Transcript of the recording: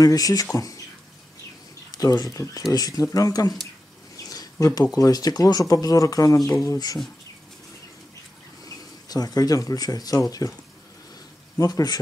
Вещичку. Тоже тут защитная пленка. Выпуклое стекло, чтобы обзор экрана был лучше. Так, а где он включается? А вот вверху. Ну, включается.